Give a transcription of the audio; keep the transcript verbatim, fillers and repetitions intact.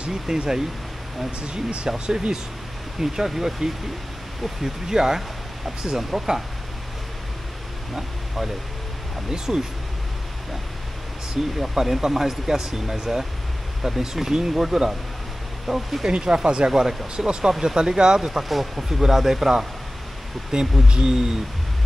Itens aí antes de iniciar o serviço. A gente já viu aqui que o filtro de ar tá precisando trocar, né? Olha aí, tá bem sujo, né? Assim ele aparenta mais do que assim, mas é, tá bem sujinho e engordurado. Então o que que a gente vai fazer agora aqui? Ó? O osciloscópio já tá ligado, tá configurado aí para o tempo de